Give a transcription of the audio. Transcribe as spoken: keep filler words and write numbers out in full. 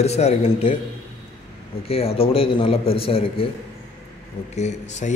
பெருசாக இருக்குன்ட்டு. ஓகே, அதை விட இது நல்லா பெருசாக இருக்குது. ஓகே, சை.